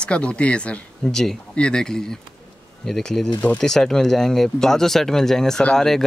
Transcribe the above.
इसका धोती है सर जी, ये देख लीजिए, ये देख लीजिए, धोती सेट मिल जाएंगे, प्लाजो सेट मिल जाएंगे, सरारे।